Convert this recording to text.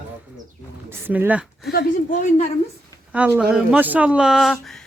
Bismillah. Bu da bizim koyunlarımız. Allah'ım maşallah.